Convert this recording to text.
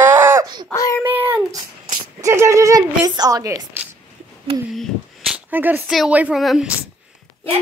Iron Man! This August. I gotta stay away from him.